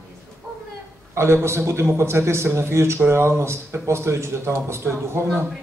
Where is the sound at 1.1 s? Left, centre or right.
Right.